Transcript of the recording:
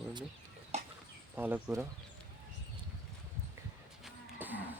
చూడండి, పాలకూర.